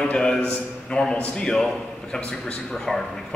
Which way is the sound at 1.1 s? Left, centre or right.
Centre.